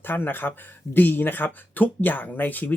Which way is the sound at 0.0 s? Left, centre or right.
Left.